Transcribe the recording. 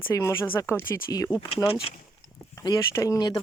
Może zakocić i upchnąć. Jeszcze im nie.